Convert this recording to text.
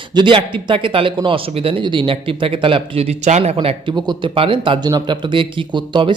যদি অ্যাক্টিভ থাকে তাহলে কোনো অসুবিধা নেই, যদি ইনঅ্যাক্টিভ থাকে তাহলে আপনি যদি চান এখন অ্যাক্টিভও করতে পারেন। তার জন্য আপনাদেরকে কী করতে হবে?